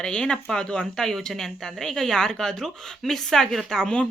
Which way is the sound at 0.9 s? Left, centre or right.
Centre.